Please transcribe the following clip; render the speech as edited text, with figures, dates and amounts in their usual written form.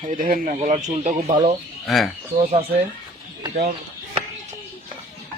এই দেখেন না, গলার চুলটা খুব ভালো। হ্যাঁ। চোষ আছে এটাও।